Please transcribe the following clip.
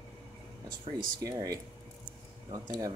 That's pretty scary. I don't think I've